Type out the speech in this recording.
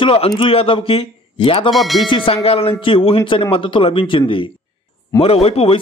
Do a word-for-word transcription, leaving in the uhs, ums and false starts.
Anju యాదవ్కి Yadava BC సంఘాల నుంచి ఊహించని మద్దతు లభించింది. మరోవైపు.